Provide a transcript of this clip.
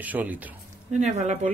Μισό λίτρο. Δεν έβαλα πολύ.